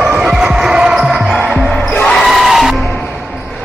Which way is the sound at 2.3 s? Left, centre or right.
Centre.